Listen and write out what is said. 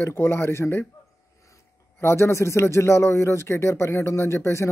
పేరు కోల హరీష్ అండి. రాజన్న సిరిసిల్ల జిల్లాలో ఈరోజు కేటీఆర్ పర్యటన ఉందని చెప్పేసి.